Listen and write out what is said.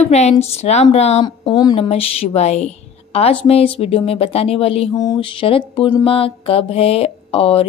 Friends, Ram Ram, ओम नमः शिवाय। आज मैं इस वीडियो में बताने वाली हूँ शरद पूर्णिमा कब है और